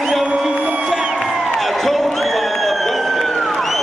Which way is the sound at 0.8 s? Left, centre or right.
Centre.